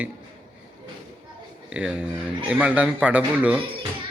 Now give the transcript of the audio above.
এই মালটা আমি পাঠাবো হলো।